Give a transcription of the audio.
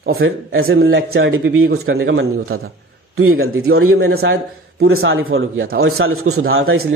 और फिर ऐसे में लेक्चर DPP कुछ करने का मन नहीं होता था। तो ये गलती थी और ये मैंने शायद पूरे साल ही फॉलो किया था और इस साल उसको सुधारा था, इसलिए।